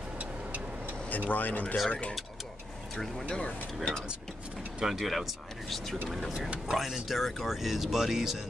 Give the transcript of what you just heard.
And Ryan and Derek. Through the window or? Do you want to do it outside or just through the window here? Ryan and Derek are his buddies, and